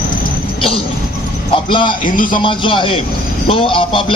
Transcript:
आपला हिंदू समाज जो आहे तो आपापल्या.